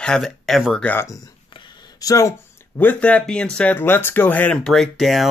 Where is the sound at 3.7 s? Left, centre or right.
Left.